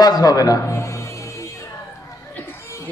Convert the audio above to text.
হবে না।